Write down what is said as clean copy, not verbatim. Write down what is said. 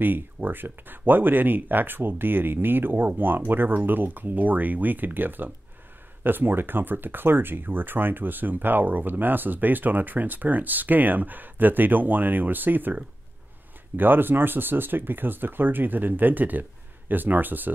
Be worshipped. Why would any actual deity need or want whatever little glory we could give them? That's more to comfort the clergy who are trying to assume power over the masses based on a transparent scam that they don't want anyone to see through. God is narcissistic because the clergy that invented him is narcissistic.